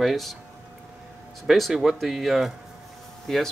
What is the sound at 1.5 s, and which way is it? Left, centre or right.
Speech, centre.